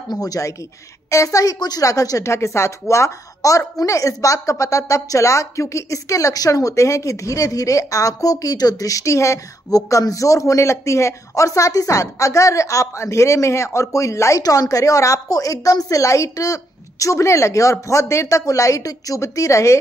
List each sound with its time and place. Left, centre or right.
0.1 s a woman's voice: left